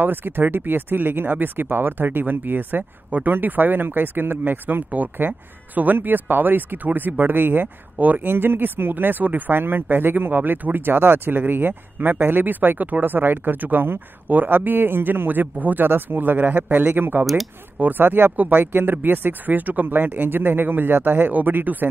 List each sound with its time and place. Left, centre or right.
0.0 s speech: right
8.3 s speech: right